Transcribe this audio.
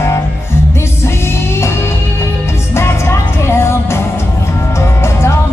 This sleepless nights might kill me, but what's on